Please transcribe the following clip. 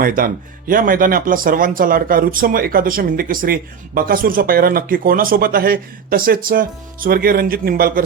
मैदान. या मैदानी आपला सर्वांचा लाडका रुत्सम एकादश हिंदकेसरी बकासूरचा पैरा नक्की कोणासोबत आहे, तसेच स्वर्गीय रणजित निंबाळकर.